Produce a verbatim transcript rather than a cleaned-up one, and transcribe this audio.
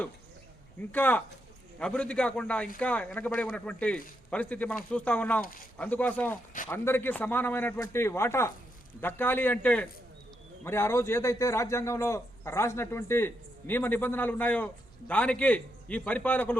ఇంకా అభివృద్ధి కాకుండా ఇంకా వెనకబడి ఉన్నటువంటి పరిస్థితి మనం చూస్తూ ఉన్నాం. అందుకోసం అందరికీ సమానమైనటువంటి వాటా దక్కాలి అంటే మరి ఆ రోజు ఏదైతే రాజ్యాంగంలో రాసినటువంటి నియమ నిబంధనలు ఉన్నాయో దానికి ఈ పరిపాలకులు.